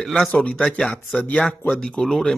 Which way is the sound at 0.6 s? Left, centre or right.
Centre.